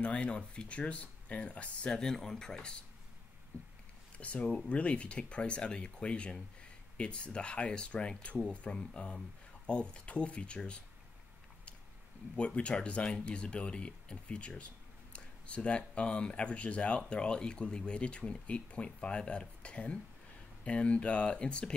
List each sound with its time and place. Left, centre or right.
0.0 s speech: left
2.0 s speech: centre
4.2 s speech: left
12.4 s speech: left